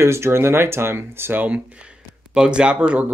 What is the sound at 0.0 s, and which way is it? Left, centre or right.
Speech, right.